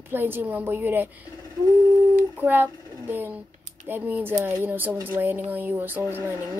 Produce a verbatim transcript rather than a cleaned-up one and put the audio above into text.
Playing Team Rumble, you're that, ooh, crap, then that means, uh, you know, someone's landing on you or someone's landing.